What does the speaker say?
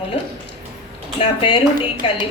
నా పేరు డి. కలీం.